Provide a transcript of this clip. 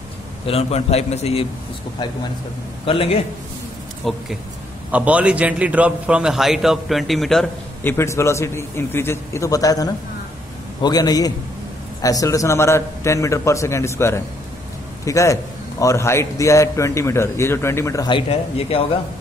तो 11.5 में से ये इसको 5 को माइनस कर लेंगे। Okay. A ball is gently dropped from a height of 20 meter if its velocity increases, ये तो बताया था ना, हो गया ना। ये एक्सेलरेशन हमारा 10 metre पर सेकेंड स्क्वायर है, ठीक है, और हाइट दिया है 20 मीटर। ये जो 20 मीटर हाइट है ये क्या होगा?